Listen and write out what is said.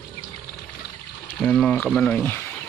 Yan mga kamanoy.